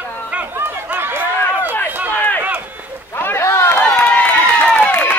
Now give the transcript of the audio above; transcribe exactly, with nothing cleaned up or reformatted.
Slide, slide!